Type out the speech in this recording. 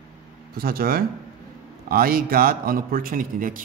부사절. I got an opportunity. 내가.